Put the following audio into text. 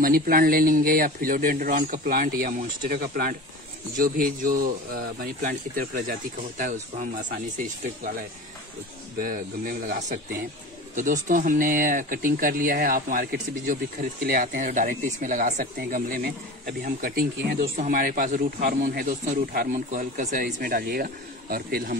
Money plant ले लेंगे या फिलोडेंड्रॉन का प्लांट या मॉन्स्टेरा का प्लांट, जो भी जो मनी प्लांट की तरह प्रजाति का होता है उसको हम आसानी से स्टिक वाला गमले में लगा सकते हैं। तो दोस्तों हमने कटिंग कर लिया है। आप मार्केट से भी जो भी खरीद के लिए आते हैं तो डायरेक्ट इसमें लगा सकते हैं गमले में। अभी हम कटिंग किए हैं दोस्तों। हमारे पास रूट हार्मोन है दोस्तों, रूट हार्मोन को हल्का सा इसमें डालिएगा और फिर हम।